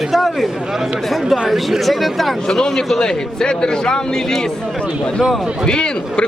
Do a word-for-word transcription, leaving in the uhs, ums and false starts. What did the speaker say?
Шановні колеги, це державний ліс. Він при